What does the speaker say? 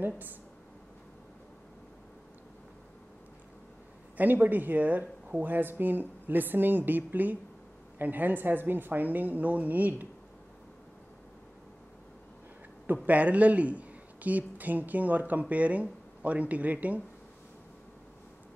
Minutes. Anybody here who has been listening deeply and hence has been finding no need to parallelly keep thinking or comparing or integrating?